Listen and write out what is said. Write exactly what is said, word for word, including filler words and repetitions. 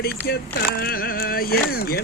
படிக்கத்தாயே.